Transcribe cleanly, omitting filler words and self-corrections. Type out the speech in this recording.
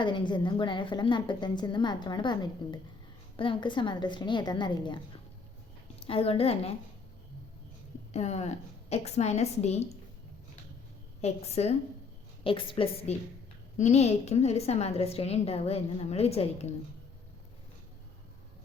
15 എന്നും ഗുണനഫലം 45 എന്നും മാത്രമാണ് പറഞ്ഞിരിക്കുന്നത്. അപ്പോൾ നമുക്ക് സമാന്തര ശ്രേണി ഏതാണെന്നറിയില്ല. അതുകൊണ്ട് തന്നെ x minus d, x, x plus d ഇങ്ങനെയായിരിക്കും ഒരു സമാന്തര ശ്രേണി ഉണ്ടാവുക എന്ന് നമ്മൾ വിചാരിക്കുന്നു.